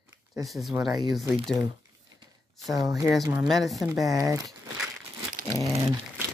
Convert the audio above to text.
This is what I usually do. So here's my medicine bag, and